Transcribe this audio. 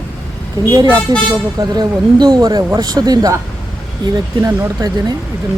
ಕೆಂಗೇರಿ ಆಫೀಸ್ಗೆ ಹೋಗ್ಬೇಕಾದ್ರೆ 1.5 ವರ್ಷದಿಂದ ಈ ವ್ಯಕ್ತಿನ ನೋಡ್ತಾ ಇದ್ದೀನಿ. ಇದನ್ನು.